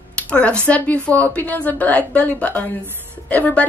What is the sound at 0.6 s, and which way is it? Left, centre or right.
A woman's voice, centre.